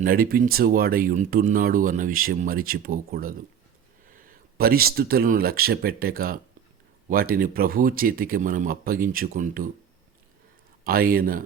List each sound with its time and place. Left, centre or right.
0.0 s speech: right
10.8 s speech: right